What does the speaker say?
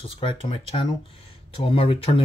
Subscribe to my channel. To all my returning